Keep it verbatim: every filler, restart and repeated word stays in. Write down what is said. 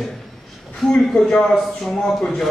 پول کجاست، شما کجا؟